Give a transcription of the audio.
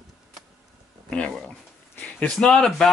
Yeah, well, it's not about.